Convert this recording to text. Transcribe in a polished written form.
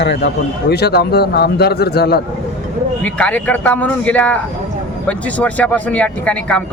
आहेत आपण भविष्यात आमदार जर झालात? मी कार्यकर्ता म्हणून गेल्या 25 वर्षापासून या ठिकाणी काम करतो.